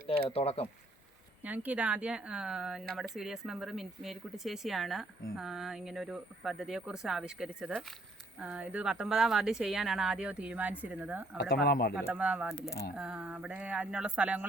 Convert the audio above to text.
തുടക്കം? ഞങ്ങൾക്കിതാദ്യം നമ്മുടെ CDS member Marykutty ചേച്ചിയാണ് ഇങ്ങനൊരു പദ്ധതിയെക്കുറിച്ച് ആവിഷ്കരിച്ചത്. ഇത് 19-ാം വാർഡിൽ ചെയ്യാനാണ് ആദ്യം തീരുമാനിച്ചിരുന്നത്. അവിടെ 19-ാം വാർഡിൽ. 19-ാം വാർഡിൽ അവിടെ അതിനുള്ള സ്ഥലങ്ങൾ.